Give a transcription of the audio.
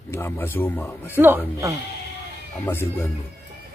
A ma se o ma, a ma se Non. A ma se gbɛn.